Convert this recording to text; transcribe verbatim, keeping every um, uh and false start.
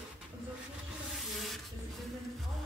Und sorgt jetzt schon dafür, dass die Windeln.